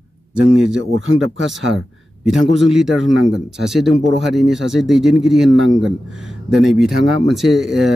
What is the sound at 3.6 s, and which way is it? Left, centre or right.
Speech, centre.